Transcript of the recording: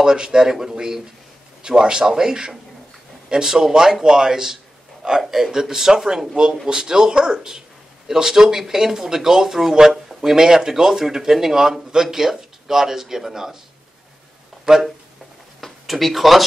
Knowledge that it would lead to our salvation. And so likewise, the suffering will still hurt. It'll still be painful to go through what we may have to go through depending on the gift God has given us. But to be constantly